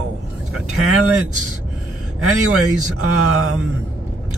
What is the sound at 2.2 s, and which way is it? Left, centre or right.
A man's voice, right.